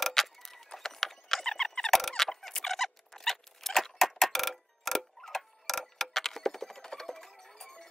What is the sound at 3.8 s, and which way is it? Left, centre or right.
Clock, centre.